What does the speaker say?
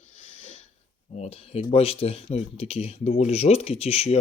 От. Як бачите, ну, такі доволі жорсткі, ті, що я